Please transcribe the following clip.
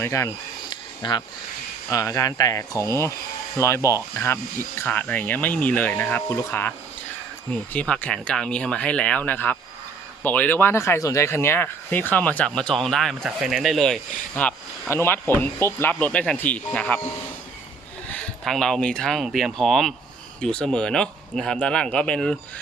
มือนกัน นะครับ การแตกของรอยเบาะนะครับขาดอะไรอย่างเงี้ยไม่มีเลยนะครับ คุณลูกค้า นี่ที่พักแขนกลางมีให้มาให้แล้วนะครับ บอกเลยได้ว่าถ้าใครสนใจคันนี้รีบเข้ามาจับมาจองได้มาจัดไฟแนนซ์ได้เลยนะครับ อนุมัติผลปุ๊บรับรถได้ทันทีนะครับ ทางเรามีทั้งเตรียมพร้อมอยู่เสมอเนาะนะครับ ด้านล่างก็เป็น